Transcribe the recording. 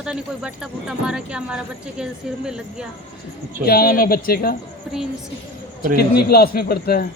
पता नहीं कोई बट्टा बुट्टा मारा क्या मारा, बच्चे के सिर में लग गया। क्या नाम है बच्चे का? प्रिंस। कितनी क्लास में पढ़ता है?